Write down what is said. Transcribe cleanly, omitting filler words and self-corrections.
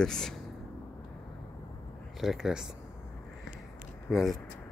Прекрасно.